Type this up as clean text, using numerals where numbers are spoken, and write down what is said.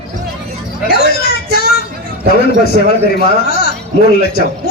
எவ்வளவு லட்சம்? Town bus எவ்வளவு தெரியுமா? 3 லட்சம்.